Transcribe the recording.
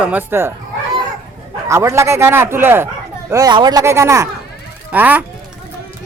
मस्त. आवडला काय गाणं तुला? अय, आवडला काय गाणं? हा.